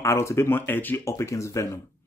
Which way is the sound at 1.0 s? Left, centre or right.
Left.